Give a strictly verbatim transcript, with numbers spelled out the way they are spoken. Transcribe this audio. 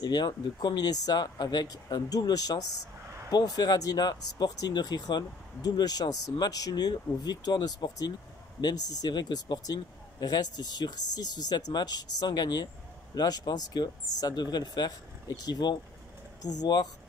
Eh bien, de combiner ça avec un double chance. Ponferradina, Sporting de Gijón, double chance, match nul ou victoire de Sporting, même si c'est vrai que Sporting reste sur six ou sept matchs sans gagner. Là, je pense que ça devrait le faire et qu'ils vont pouvoir.